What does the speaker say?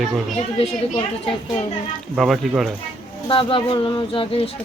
করবেন? যদি বিয়ে শাদী করতে চাই করবো। বাবা কি করে? বাবা বললাম যে আগে রিক্সা।